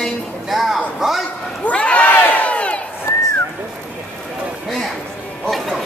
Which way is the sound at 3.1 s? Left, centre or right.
Left.